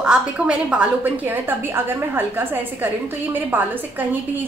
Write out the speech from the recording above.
आप देखो मैंने बाल ओपन किए हुए हैं, तब भी अगर मैं हल्का सा ऐसे कर रही हूँ तो ये मेरे बालों से कहीं भी।